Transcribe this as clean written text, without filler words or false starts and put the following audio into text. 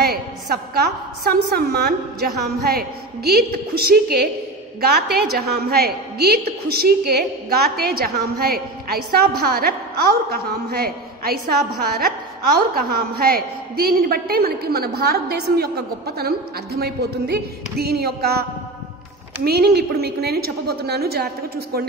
सबका समसम्मान जहां है, गीत खुशी के गाते जहां है, गीत खुशी के गाते जहां है, ऐसा भारत और कहां है, ऐसा भारत और कहां है. దీనిని బట్టే మనకి మన భారతదేశం యొక్క గొప్పతనం అర్థమైపోతుంది. దీని యొక్క మీనింగ్ ఇప్పుడు మీకు నేను చెప్పబోతున్నాను, జాగ్రత్తగా చూసుకోండి.